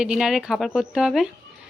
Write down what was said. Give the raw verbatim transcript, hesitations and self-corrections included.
ডিনারে খাবার করতে হবে।